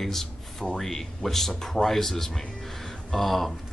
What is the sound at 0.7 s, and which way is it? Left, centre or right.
Speech, centre.